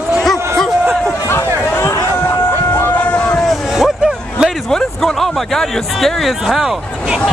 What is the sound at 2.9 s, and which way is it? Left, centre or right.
Vehicle, left.